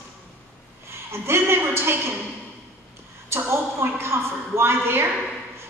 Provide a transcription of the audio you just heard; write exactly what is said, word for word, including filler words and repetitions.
And then they were taken to Old Point Comfort. Why there?